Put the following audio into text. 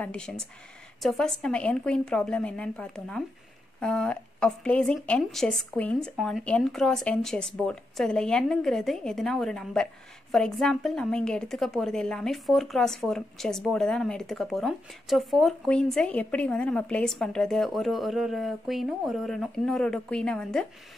Conditions. So first நம்ம என் queen problem என்னன்னு பார்த்தோன்னா, of placing n chess queens on n cross n chess board. So இதில் என்னங்கிறது எதுனா ஒரு number. For example நம்ம இங்கே எடுத்துக்க போகிறது எல்லாமே 4 cross 4 chess போர்டை தான் நம்ம எடுத்துக்க போகிறோம். ஸோ 4 குயின்ஸை எப்படி வந்து நம்ம பிளேஸ் பண்ணுறது, ஒரு ஒரு குயினும் ஒரு ஒரு இன்னொரு ஒரு குயினை வந்து